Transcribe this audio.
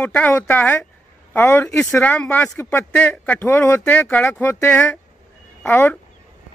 मोटा होता है और इस राम बांस के पत्ते कठोर होते हैं, कड़क होते हैं और।